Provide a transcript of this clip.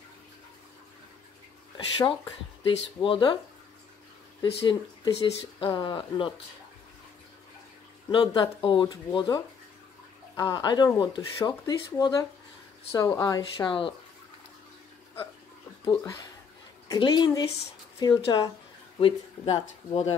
Shock this water. This is not that old water. I don't want to shock this water, so I shall clean this filter with that water.